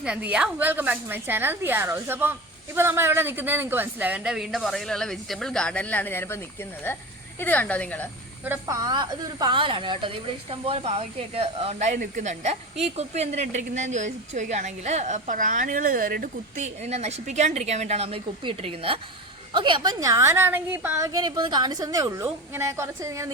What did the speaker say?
ഞാൻ Diya, welcome back to my channel Diya Rose. അപ്പം ഇപ്പോൾ നമ്മൾ എവിടെ നിൽക്കുന്നത് നിങ്ങൾക്ക് മനസ്സിലാവും. എന്റെ വീടിന്റെ പുറകിലുള്ള വെജിറ്റബിൾ ഗാർഡനിലാണ് ഞാനിപ്പോൾ നിൽക്കുന്നത്. ഇത് കണ്ടോ നിങ്ങൾ? ഇവിടെ ഇതൊരു പാവലാണ് കേട്ടോ. ഇവിടെ ഇഷ്ടംപോലെ പാവയ്ക്കൊക്കെ ഉണ്ടായി നിൽക്കുന്നുണ്ട്. ഈ കുപ്പി എന്തിനാ ഇട്ടിരിക്കുന്നതെന്ന് ചോദിക്കുകയാണെങ്കിൽ പ്രാണികൾ കയറിയിട്ട് കുത്തി ഇതിനെ നശിപ്പിക്കാണ്ടിരിക്കാൻ വേണ്ടിയിട്ടാണ് നമ്മൾ ഈ കുപ്പി ഇട്ടിരിക്കുന്നത്. ഓക്കെ, അപ്പം ഞാനാണെങ്കിൽ പാവയ്ക്കേനെ ഇപ്പോൾ ഒന്ന് കാണിച്ചതേ ഉള്ളൂ. ഇങ്ങനെ കുറച്ച് ഇങ്ങനെ.